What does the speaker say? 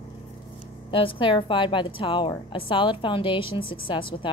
That was clarified by the Tower. A solid foundation, success with